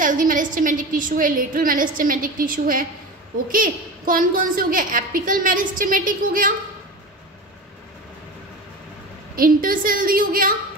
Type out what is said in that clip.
Meristematic tissue है, lateral meristematic tissue है। Okay, कौन कौन से हो गया? एपिकल मेरिस्टेमेटिक हो गया, इंटरसेलरी हो गया।